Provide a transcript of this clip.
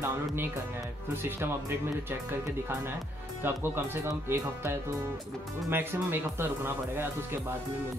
Download नहीं करना है तो सिस्टम अपडेट में जो चेक करके दिखाना है, तो आपको कम से कम एक हफ्ता है तो मैक्सिमम एक हफ्ता रुकना पड़ेगा, या तो उसके बाद में मिल।